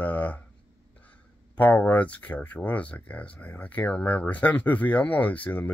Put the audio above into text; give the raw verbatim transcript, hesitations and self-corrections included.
Uh, Paul Rudd's character. What was that guy's name? I can't remember that movie. I've only seen the movie.